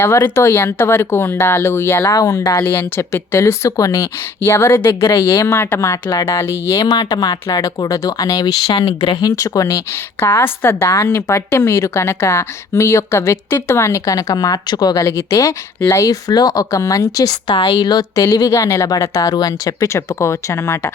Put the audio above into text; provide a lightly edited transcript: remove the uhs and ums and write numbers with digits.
ఎవరితో ఎంతవరకు ఉండాలి, ఎలా ఉండాలి అని చెప్పి తెలుసుకొని, ఎవరి దగ్గర ఏ మాట మాట్లాడాలి, ఏ మాట మాట్లాడకూడదు అనే విషయాన్ని గ్రహించుకొని కాస్త దాన్ని బట్టి మీరు కనుక మీ యొక్క వ్యక్తిత్వాన్ని కనుక మార్చుకోగలిగితే లైఫ్లో ఒక మంచి స్థాయిలో తెలివిగా నిలబడతారు అని చెప్పి చెప్పుకోవచ్చు అనమాట.